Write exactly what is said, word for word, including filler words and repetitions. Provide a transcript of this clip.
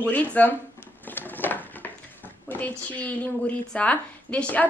Linguriță. Uite aici lingurița. Deși